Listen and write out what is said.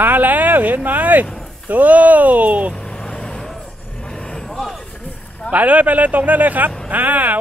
มาแล้วเห็นไหมโอ้ ไปเลยไปเลยตรงได้เลยครับ